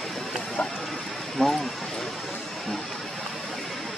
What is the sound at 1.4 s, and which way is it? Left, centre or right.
Speech, centre.